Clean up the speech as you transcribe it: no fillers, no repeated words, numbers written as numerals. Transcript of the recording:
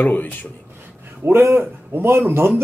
ろうよ、一緒に。俺、お前の何で